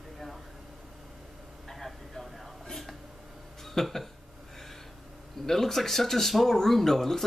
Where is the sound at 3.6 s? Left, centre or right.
Centre.